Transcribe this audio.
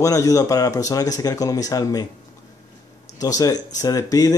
Buena ayuda para la persona que se quiere economizar al mes. Entonces se despide.